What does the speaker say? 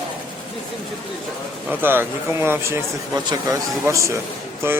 No tak, nikomu nam się nie chce chyba czekać. Zobaczcie, to